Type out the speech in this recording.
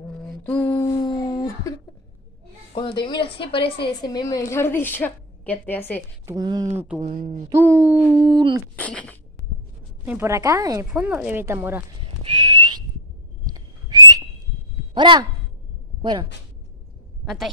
Cuando te mira así parece ese meme de la ardilla que te hace tun, tun, tun. Y por acá, en el fondo, debe estar Mora. ¡Mora! Bueno, hasta ahí.